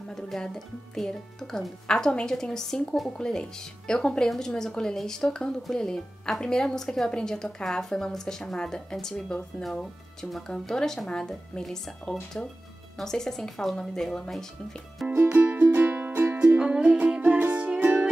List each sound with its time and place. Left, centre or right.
0.1 s speech: centre
15.0 s speech: centre
15.3 s music: right
16.3 s music: right